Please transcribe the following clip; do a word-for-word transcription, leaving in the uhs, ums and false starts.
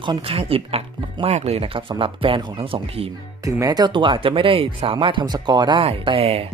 ค่อนข้างอึดอัดมากๆเลยนะครับสำหรับแฟนของทั้งสองทีม ถึงแม้เจ้าตัวอาจจะไม่ได้สามารถทำสกอร์ได้ แต่